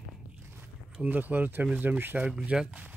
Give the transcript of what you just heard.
Fındıkları temizlemişler güzel.